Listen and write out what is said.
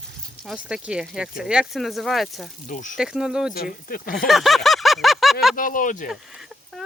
Ось такі. Як це називається? Душ. Технології. Технологія. Технологія.